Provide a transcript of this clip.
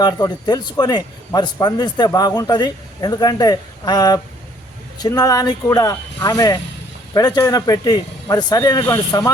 గారితో తెలుసుకొని మరి స్పందిస్తే బాగుంటుంది. ఎందుకంటే చిన్నదానికి కూడా ఆమె పెడచెవిన పెట్టి మరి సరైనటువంటి.